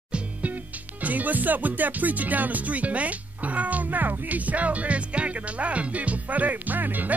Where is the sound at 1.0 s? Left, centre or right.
Right.